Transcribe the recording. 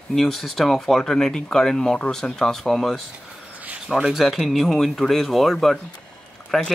New system of alternating current motors and transformers. It's not exactly new in today's world, but frankly